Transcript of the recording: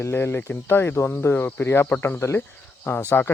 ಜಿಲ್ಲೆಯಲ್ಲಿಕ್ಕಿಂತ ಇದೊಂದು ಪಿರಿಯಾಪಟ್ಟಣದಲ್ಲಿ ಸಾಕಷ್ಟು.